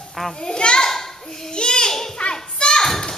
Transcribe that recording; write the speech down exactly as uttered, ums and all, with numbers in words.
啱。一、二、三。